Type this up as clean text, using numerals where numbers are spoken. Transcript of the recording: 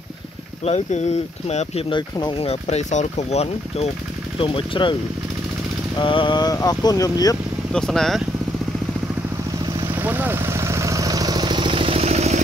ឥឡូវគឺអាត្មាភាពនៅក្នុងព្រៃសរុក្ខវ័នចូលមកជ្រៅអរគុណញោមញាតទស្សនាមុនទៅ។